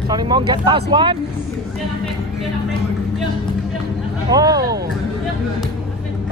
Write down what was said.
Charlie Mong get past one. Oh.